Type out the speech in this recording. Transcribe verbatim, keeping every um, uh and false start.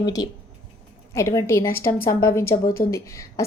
ఏమిటి? ఎటువంటి నష్టం సంభవించబోతుంది?